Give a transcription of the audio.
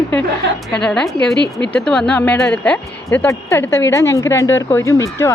കേട്ടോടെ ഗൗരി മുറ്റത്ത് വന്നു അമ്മയുടെ അടുത്ത്. ഇത് തൊട്ടടുത്ത വീടാണ്. ഞങ്ങൾക്ക് രണ്ടുപേർക്കും ഒരു മിറ്റം.